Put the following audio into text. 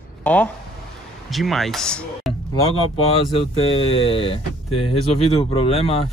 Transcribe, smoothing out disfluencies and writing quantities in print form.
Ó, demais. Logo após eu ter resolvido o problema,